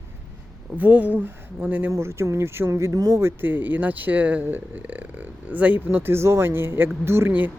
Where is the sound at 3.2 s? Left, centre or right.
Right.